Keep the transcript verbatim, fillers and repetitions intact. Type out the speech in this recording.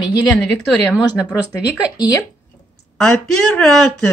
Елена, Виктория, можно просто Вика и... Оператор.